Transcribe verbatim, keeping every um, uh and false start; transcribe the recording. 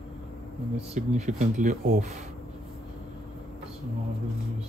And it's significantly off. So I will use